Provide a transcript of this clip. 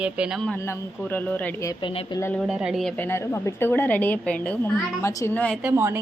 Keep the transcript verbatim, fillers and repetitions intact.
అయిపోయినాం. అన్నం కూరలు రెడీ అయిపోయినాయి, పిల్లలు కూడా రెడీ అయిపోయినారు, మా బిట్టు కూడా రెడీ అయిపోయిండు. మా- మా చిన్ను అయితే మార్నింగ్.